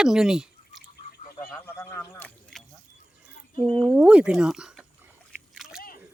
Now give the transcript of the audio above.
มอยู่นี่ โอ้ยพี่น้อง